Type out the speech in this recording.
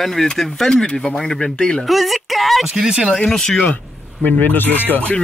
Vanvittigt, det er vanvittigt, hvor mange der bliver en del af. Og skal I lige se noget endnu syre? Min vinduesvisker. Film.